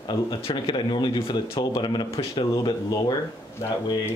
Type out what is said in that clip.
A tourniquet I normally do for the toe, but I'm gonna push it a little bit lower. That way.